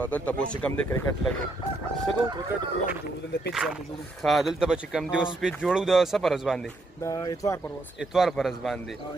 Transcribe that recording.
دلته به اوس چې کوم دی کرکټ لګو. څه کوو؟ کرکټ ګراونډ جوړو، دلته پیچ ځان جوړو. ښه، دلته به چې کوم دی اوس پیچ جوړو د څه پر ورځ باندې؟ د اتوار پر ورځ. اتوار پر ورځ باندې.